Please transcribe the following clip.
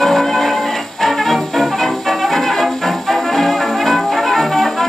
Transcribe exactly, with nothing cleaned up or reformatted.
(no speech)